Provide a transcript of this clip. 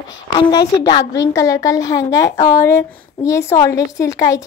And guys ये dark green colour का लहंगा है और ये सॉलिड सिल्क I.